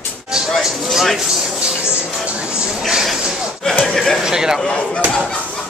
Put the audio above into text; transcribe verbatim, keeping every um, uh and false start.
Right, right. Check it out.